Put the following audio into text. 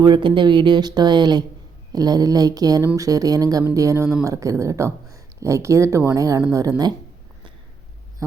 പുഴുക്കിന്റെ video ഇഷ്ടമായാലേ എല്ലാവരും like ചെയ്യാനും share ചെയ്യാനും കമൻറ്റ് ചെയ്യാനും ഒന്നും മറക്കരുത് കേട്ടോ. ലൈക്ക് ചെയ്തിട്ട് പോണേ കാണുന്നവരെന്നേ.